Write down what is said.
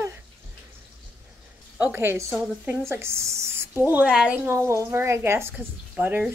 Okay, so the thing's like splatting all over, I guess, because it's butter.